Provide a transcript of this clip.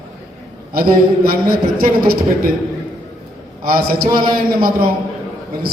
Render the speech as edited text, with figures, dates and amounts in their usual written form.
అది దాని మీద ప్రత్యేక దృష్టి పెట్టి ఆ సచివాలయాన్ని మాత్రం.